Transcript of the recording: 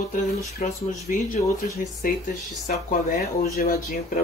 Vou trazer nos próximos vídeos outras receitas de sacolé ou geladinho para